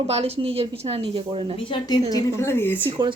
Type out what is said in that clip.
বালিশ নিজের বিছানা নিজে করে নেয়। বিশাল টেনে ফেলে দিয়েছে। কি করে।